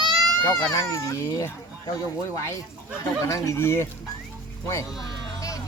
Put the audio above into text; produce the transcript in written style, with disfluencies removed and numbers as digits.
เจ้าก็นั่งดีๆ เจ้าจะโวยวายเจ้าก็นั่งดีๆ ไม่